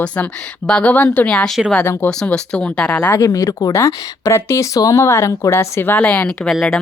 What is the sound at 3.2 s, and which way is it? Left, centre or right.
Speech, left.